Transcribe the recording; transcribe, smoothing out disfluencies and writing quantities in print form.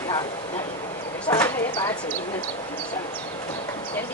Nå, så ringer jeg bare til hende. Så.